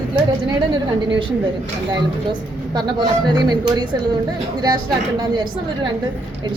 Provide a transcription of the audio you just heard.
രചനയുടെ തന്നെ ഒരു കണ്ടിന്യൂഷൻ വരും എന്തായാലും. Because പറഞ്ഞ പോലെ അത്രയധികം എൻക്വയറീസ് ഉള്ളതുകൊണ്ട് നിരാശരാക്കണ്ടെന്ന് വിചാരിച്ച് നമ്മളൊരു രണ്ട്.